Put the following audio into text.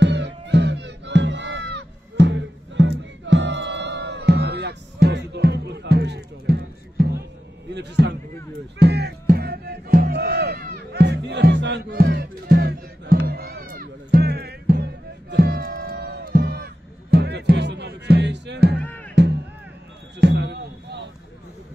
Ale jak z Chosu do Plątałeś się wczoraj? Ile przystanków robiłeś? Ile przystanków robiłeś? Trafiłeś to nowe przejście? Czy przez stary most?